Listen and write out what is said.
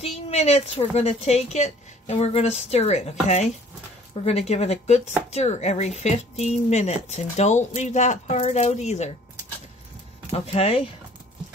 15 minutes, we're going to take it and we're going to stir it, okay? We're going to give it a good stir every 15 minutes, and don't leave that part out either, okay?